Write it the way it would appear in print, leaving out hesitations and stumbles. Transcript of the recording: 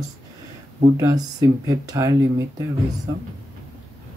Buddha Sim Phet Thai Limited Resort.